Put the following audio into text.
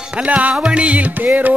நல்ல ஆவணியில் தேரோ.